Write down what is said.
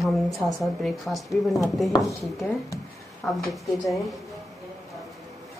हम साथ साथ ब्रेकफास्ट भी बनाते हैं, ठीक है। आप देखते जाएं।